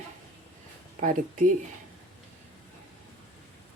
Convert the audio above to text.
പരത്തി.